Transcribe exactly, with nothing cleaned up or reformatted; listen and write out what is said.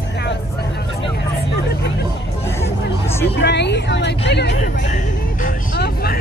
Right? I'm like,